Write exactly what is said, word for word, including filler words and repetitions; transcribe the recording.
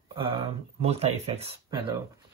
uh, multi-effects pedal.